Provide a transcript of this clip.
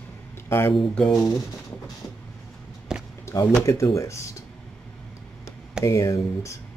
I'll look at the list and